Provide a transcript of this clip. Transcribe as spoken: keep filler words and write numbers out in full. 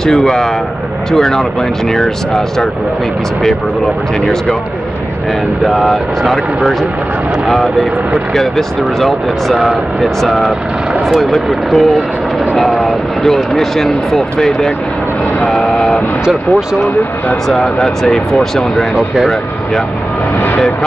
Two, uh, two aeronautical engineers uh, started from a clean piece of paper a little over ten years ago, and uh, it's not a conversion. Uh, they've put together, this is the result. It's, uh, it's uh, fully liquid cooled, uh, dual ignition, full FADEC. Um, Is that a four-cylinder? That's, uh, that's a four-cylinder engine. Okay. Correct. Yeah. It